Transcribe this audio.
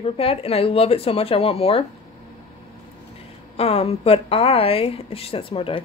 Pad, and I love it so much I want more. But she sent some more die.